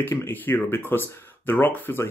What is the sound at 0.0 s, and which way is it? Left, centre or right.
Speech, left.